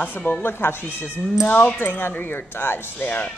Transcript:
Possible. Look how she's just melting under your touch there.